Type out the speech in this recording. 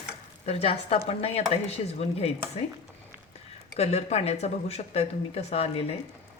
तर जास्त आपण नाही आता हे शिजवून घ्यायचं आहे. कलर पाण्याचा बघू शकताय तुम्ही कसा आलेला आहे.